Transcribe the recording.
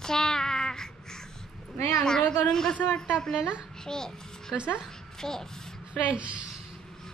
नाही, आंघोळ करून कसं वाटतं आपल्याला? कसं? फ्रेश.